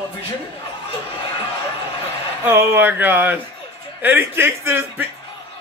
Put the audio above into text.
Oh my gosh. And he kicks to his.